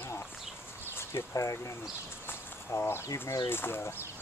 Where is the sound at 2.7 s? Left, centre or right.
Left.